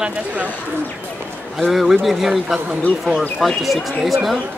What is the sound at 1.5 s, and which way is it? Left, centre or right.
Speech, centre.